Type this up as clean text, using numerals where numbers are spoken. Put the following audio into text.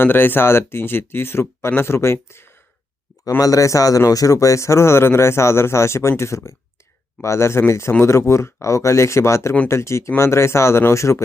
दर आहे 6330 50 रुपये, कमाल दर आहे 6900 रुपये, सर्वसाधारण दर आहे 6625 रुपये. बाजार समिती समुद्रपूर, आवक आली 172 क्विंटलची, किमान दर आहे 6900 रुपये.